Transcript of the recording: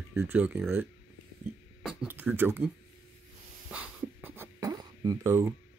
You're joking, right? You're joking? No.